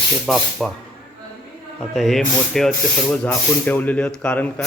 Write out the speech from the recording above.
ते बाप्पा. आता हे मोठे आहेत ते सर्व झाकून ठेवलेले आहेत, कारण काय?